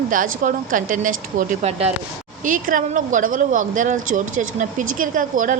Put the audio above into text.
దాచుకోవడం కంటెస్టెంట్స్ పోటీ పడ్డారు. ఈ క్రమంలో గొడవలు, వాగ్వాదాలు చోటు చేసుకున్నాయి. ఫిజికల్గా కూడా.